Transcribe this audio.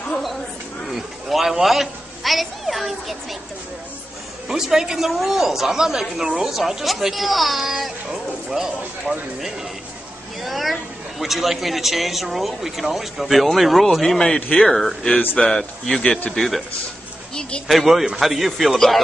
Rules. Why what? Why does he always get to make the rules? Who's making the rules? I'm not making the rules. I just make Yes, you are. Oh, well, pardon me. You're. Would you like me to change the rule? We can always go back The only to the hotel. rule he made here is that you get to do this. You get Hey, William, how do you feel about